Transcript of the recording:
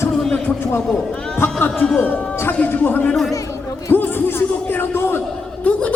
1,500명 초청하고 밥값 주고 차비 주고 하면은 그 수십억 되는 돈 누구도.